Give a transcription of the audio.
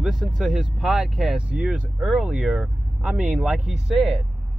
Listen to his podcast years earlier. I mean, like he said,